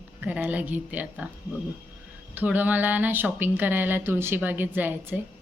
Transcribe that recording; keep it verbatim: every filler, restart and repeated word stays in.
करायला घेते आता, बघू. थोडं मला ना शॉपिंग करायला तुळशीबागेत जायचं आहे.